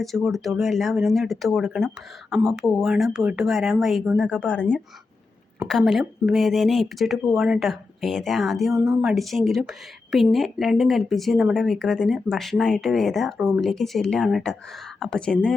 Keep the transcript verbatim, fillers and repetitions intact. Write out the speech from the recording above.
വെച്ച് കൊടുത്തോളൂ, എല്ലാം അവനൊന്ന് എടുത്തു കൊടുക്കണം, അമ്മ പോവാണ്, പോയിട്ട് വരാൻ വൈകുമെന്നൊക്കെ പറഞ്ഞ് കമലം വേദേനെ ഏൽപ്പിച്ചിട്ട് പോവാണ് കേട്ടോ. വേദ ആദ്യം ഒന്നും മടിച്ചെങ്കിലും പിന്നെ രണ്ടും കൽപ്പിച്ച് നമ്മുടെ വിക്രത്തിന് ഭക്ഷണമായിട്ട് വേദ റൂമിലേക്ക് ചെല്ലുകയാണ് കേട്ടോ. അപ്പോൾ ചെന്ന്.